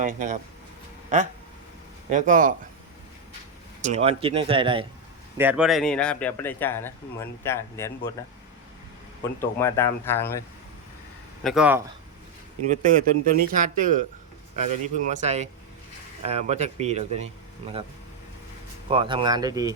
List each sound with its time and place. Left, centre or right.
0.0 s speech: right
3.8 s speech: right
5.4 s speech: centre
9.4 s speech: centre
11.4 s speech: centre
12.6 s speech: right
18.9 s speech: centre